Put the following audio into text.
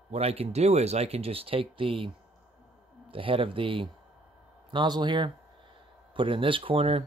What I can do is I can just take the head of the nozzle here, put it in this corner.